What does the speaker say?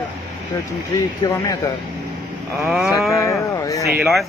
33 kilometer. อ๋อ Sakaeo, yeah.